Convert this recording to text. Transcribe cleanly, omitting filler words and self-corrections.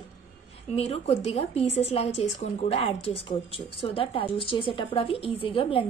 మీరు కొద్దిగా పీసెస్ లాగా చేసుకొని కూడా యాడ్ చేసుకోవచ్చు, so that juice చేసేటప్పుడు అవి ఈజీగా బ్లెండ్.